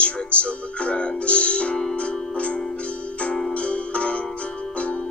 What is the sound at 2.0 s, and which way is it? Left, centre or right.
Music, left.